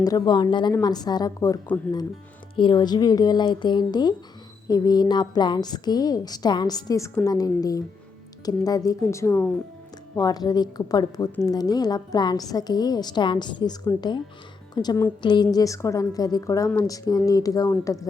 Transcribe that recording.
అందరూ బాగుండాలని మనసారా కోరుకుంటున్నాను. ఈరోజు వీడియోలో అయితే అండి, ఇవి నా ప్లాంట్స్కి స్టాండ్స్ తీసుకున్నానండి. కింద అది కొంచెం వాటర్ అది ఎక్కువ పడిపోతుందని ఇలా ప్లాంట్స్కి స్టాండ్స్ తీసుకుంటే కొంచెం క్లీన్ చేసుకోవడానికి అది కూడా మంచిగా నీట్గా ఉంటుంది.